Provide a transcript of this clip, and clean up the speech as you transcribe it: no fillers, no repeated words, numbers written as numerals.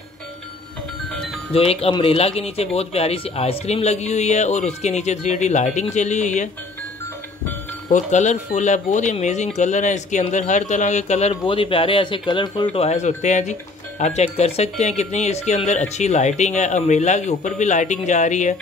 जो एक अम्ब्रेला के नीचे बहुत प्यारी सी आइसक्रीम लगी हुई है और उसके नीचे 3D lighting चली हुई है और कलरफुल है, बहुत ही अमेजिंग कलर है इसके अंदर। हर तरह के कलर बहुत ही प्यारे ऐसे कलरफुल टॉयज़ होते हैं जी। आप चेक कर सकते हैं कितनी इसके अंदर अच्छी लाइटिंग है। अम्ब्रेला के ऊपर भी लाइटिंग जा रही है।